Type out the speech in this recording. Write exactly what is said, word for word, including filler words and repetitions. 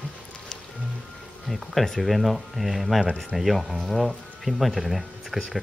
えー、今回ですね、上の、えー、前歯ですね、よんほんをピンポイントでね、美しく。